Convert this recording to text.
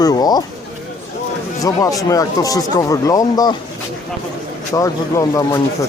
Było. Zobaczmy, jak to wszystko wygląda. Tak wygląda manifestacja.